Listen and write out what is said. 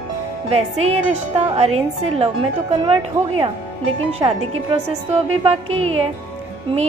वैसे ये रिश्ता अरेंज से लव में तो कन्वर्ट हो गया, लेकिन शादी की प्रोसेस तो अभी बाकी ही है।